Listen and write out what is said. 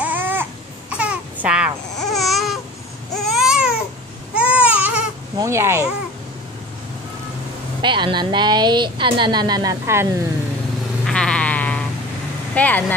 Sao? Muốn gì? Bé anh anh đây, anh anh anh anh anh anh. À, bé anh.